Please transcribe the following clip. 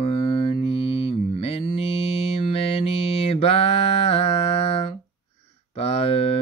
Many, many ba.